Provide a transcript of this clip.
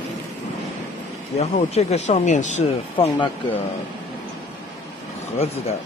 然后这个上面是放那个盒子的。